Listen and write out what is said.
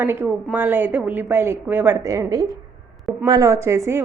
మనకి ఉప్మాలో అయితే ఉల్లిపాయలు ఎక్కువే పడతాయండి. ఉప్మాలో వచ్చేసి.